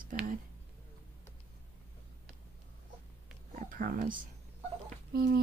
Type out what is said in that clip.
Bad. I promise. Mimi.